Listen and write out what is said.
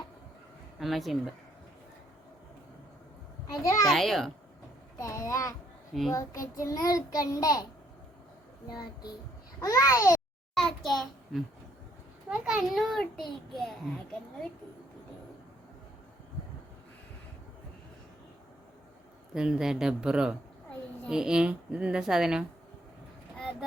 അമ്മ ചിമ്പ. അത്. തായോ? തരാ. പോക്കറ്റിന്ന് എടുക്കണ്ടേ? നോക്കി അമ്മ ആക്കേ. അമ്മ കണ്ണു പൊട്ടിരിക്ക, കണ്ണു പൊട്ടിരിക്കേ. ഇതെന്താ, ഡബ്ബറോ? ഇതെന്താ സാധനം?